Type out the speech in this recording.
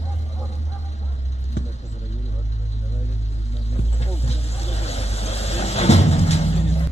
Adamın bilmem kasada yeri var. Bilmem ne. Bilmem ne.